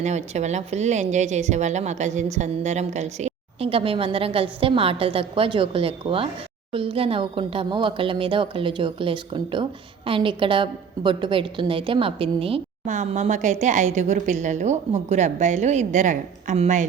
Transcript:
వచ్చేవాళ్ళం. Full enjoy చేసేవాళ్ళం మా కజిన్స్ అందరం కలిసి. ఇంకా మేమందరం కలిస్తే మాటలు తక్కువ, జోకులు ఎక్కువ. ఫుల్గా నవ్వుకుంటాము ఒకళ్ళ మీద ఒకళ్ళు జోకులు వేసుకుంటూ. అండ్ ఇక్కడ బొట్టు పెడుతుంది అయితే మా పిన్ని. మా అమ్మమ్మకైతే 5 పిల్లలు, 3 అబ్బాయిలు, 2 అమ్మాయిలు.